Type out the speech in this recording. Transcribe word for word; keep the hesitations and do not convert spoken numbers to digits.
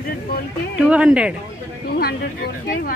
Two hundred. Two hundred.